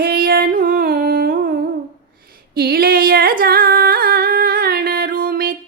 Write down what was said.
ಇಳೆಯ ಜಾಣರು.